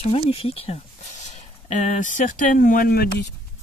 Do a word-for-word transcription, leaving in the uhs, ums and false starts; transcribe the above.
Sont magnifiques. Euh, certaines, moi, elles me disent